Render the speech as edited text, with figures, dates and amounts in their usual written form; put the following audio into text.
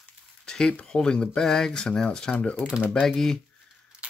Tape holding the bags, and now it's time to open the baggie.